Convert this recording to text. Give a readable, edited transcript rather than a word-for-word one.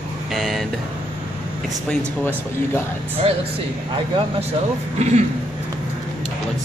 And explain to us what you got. All right, let's see. I got myself. Looks